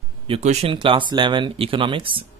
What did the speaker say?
Your question, class 11 economics.